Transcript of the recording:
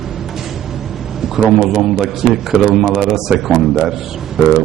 Kromozomdaki kırılmalara sekonder.